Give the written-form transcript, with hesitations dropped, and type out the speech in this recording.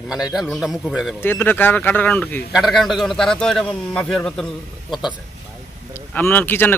মানে এটা লোনটা মুকুব হয়ে যাবে। তো এতটা কাটার কারণটা কি? কাটার কারণটা কি? তারা তো এটা মাফিয়ার মতন করতেছে। আপনার কি চান?